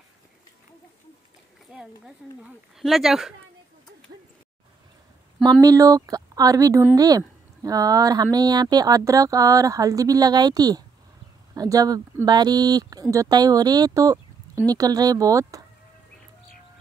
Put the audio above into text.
ल जाओ। मम्मी लोग और भी ढूंढ रहे और हमने यहाँ पे अदरक और हल्दी भी लगाई थी। जब बारी जोताई हो रही है तो निकल रहे बहुत।